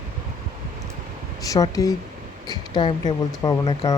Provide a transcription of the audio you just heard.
সঠিক টাইমটা বলতে পারবো না, কারণ।